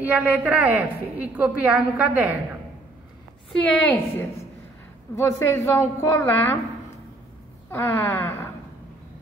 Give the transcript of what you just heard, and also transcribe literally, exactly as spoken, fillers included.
E a letra F e copiar no caderno. Ciências, vocês vão colar a,